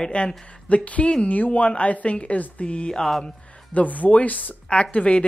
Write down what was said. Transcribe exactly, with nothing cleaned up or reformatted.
And the key new one, I think, is the, um, the voice activated.